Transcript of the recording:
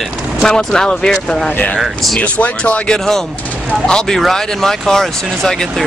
Might want some aloe vera for that. Yeah, it hurts. Just wait till I get home. I'll be right in my car as soon as I get there.